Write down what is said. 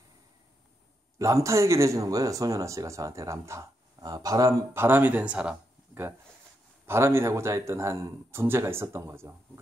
람타 얘기를 해주는 거예요. 손현아 씨가 저한테 람타. 바람이 된 사람. 그러니까 바람이 되고자 했던 한 존재가 있었던 거죠.